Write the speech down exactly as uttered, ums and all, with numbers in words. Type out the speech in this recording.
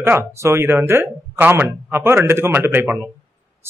இருக்கா? ஸோ இதை வந்து காமன், அப்போ ரெண்டுத்துக்கும் மல்டிப்ளை பண்ணும்.